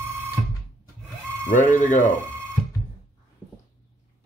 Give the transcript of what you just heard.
Ready to go.